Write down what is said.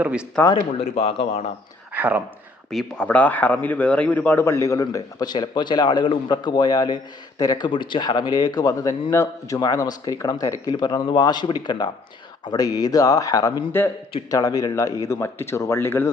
വിസ്താരമുള്ളൊരു ഭാഗമാണ് ഹറം. അപ്പോൾ ഈ അവിടെ ആ ഹറമിൽ വേറെ ഒരുപാട് പള്ളികളുണ്ട്. അപ്പോൾ ചിലപ്പോൾ ചില ആളുകൾ ഉംറക്ക് പോയാൽ തിരക്ക് പിടിച്ച് ഹറമിലേക്ക് വന്ന് തന്നെ ജുമാ നമസ്കരിക്കണം, തിരക്കിൽ പറഞ്ഞൊന്ന് വാശി പിടിക്കണ്ട. അവിടെ ഏത് ആ ഹറമിന്റെ ചുറ്റളവിലുള്ള ഏത് മറ്റ് ചെറുപള്ളികളിൽ